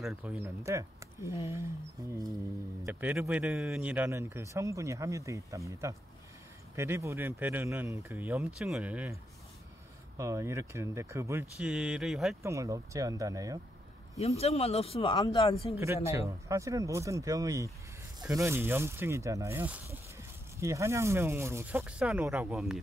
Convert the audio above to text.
보이는데 네. 이 베르베린이라는 그 성분이 함유되어 있답니다. 베르베린은 그 염증을 일으키는데 그 물질의 활동을 억제한다네요. 염증만 없으면 암도 안 생기잖아요. 그렇죠. 사실은 모든 병의 근원이 염증이잖아요. 이 한약명으로 석산호라고 합니다.